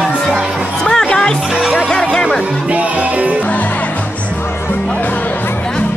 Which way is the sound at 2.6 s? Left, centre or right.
Right.